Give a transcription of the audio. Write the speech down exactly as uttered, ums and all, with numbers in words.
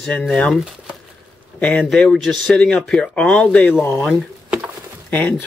In them, and they were just sitting up here all day long. And